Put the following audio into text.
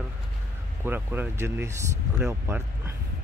Kura-kura jenis leopard.